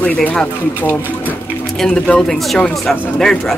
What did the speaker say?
They have people in the buildings showing stuff and they're dressed.